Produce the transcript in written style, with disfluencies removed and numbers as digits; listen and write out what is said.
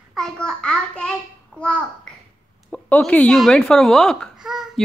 I go out and walk. Okay, you went for a walk. Huh?